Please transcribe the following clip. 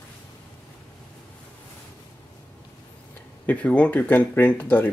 If you want, you can print the